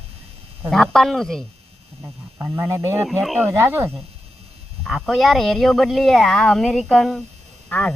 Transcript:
જાપાનનું છે. એટલે જાપાનમાં ને બે ફેર તો જાજો છે. આખો યાર એરિયો બદલી, આ અમેરિકન, આ.